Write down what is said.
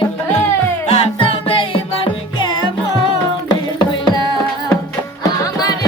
এত বেঈমান কেমন হইলাম? আমার।